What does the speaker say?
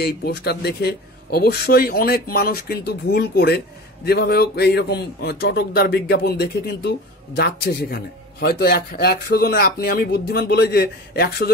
এই পোস্টার দেখে অবশ্যই অনেক মানুষ কিন্তু ভুল করে যেভাবে হোক এইরকম চটকদার বিজ্ঞাপন দেখে কিন্তু যাচ্ছে সেখানে। হয়তো 100 জনে, আপনি আমি বুদ্ধিমান বলে যে 100 জন।